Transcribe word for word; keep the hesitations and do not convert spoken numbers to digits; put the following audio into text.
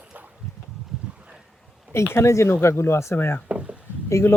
এইখানে যে নৌকাগুলো আছে ভাইয়া, এগুলো।